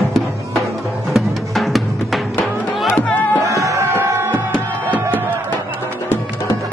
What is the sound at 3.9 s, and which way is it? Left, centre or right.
Music, right.